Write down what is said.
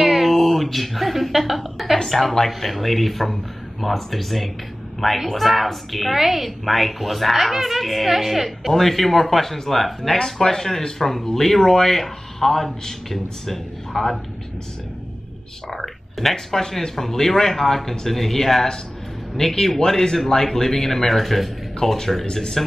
Huge. No. I sound like the lady from Monsters, Inc. Mike Wazowski. Great. Mike Wazowski. Okay, next question. Only a few more questions left. Next question is from Leroy Hodgkinson. Hodgkinson. Sorry. The next question is from Leroy Hodgkinson, and he asked, Nikki, what is it like living in American culture? Is it similar